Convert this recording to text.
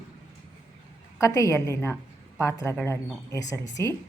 ಕಥೆಯಲ್ಲಿನ ಪಾತ್ರಗಳನ್ನು ಹೆಸರಿಸಿ.